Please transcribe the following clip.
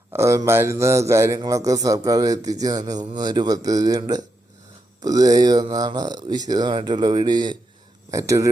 മരുന്ന് കാര്യങ്ങളൊക്കെ സർക്കാർ എത്തിച്ച് നൽകുന്ന ഒരു പദ്ധതിയുണ്ട്. പുതുതായി വന്നാണ്. വിശദമായിട്ടുള്ള വീഡിയോ മറ്റൊരു.